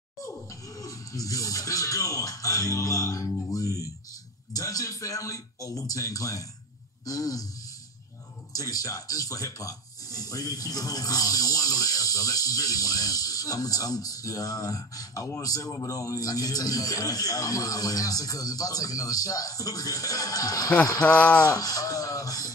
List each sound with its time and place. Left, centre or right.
0.2 s speech: left
3.4 s guitar: left
4.6 s speech: left
8.5 s speech: left
21.0 s speech: centre
21.5 s speech: left